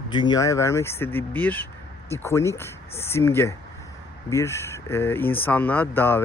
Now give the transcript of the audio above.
Dünyaya vermek istediği bir ikonik simge, bir insanlığa davet.